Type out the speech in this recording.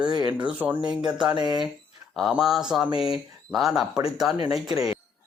என்று சொன்னீங்க தானே? ஆமா சாமி, நான் அப்படித்தான் நினைக்கிறேன்.